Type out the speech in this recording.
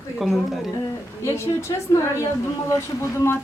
Коментарі. Якщо чесно, я думала, що буду мати.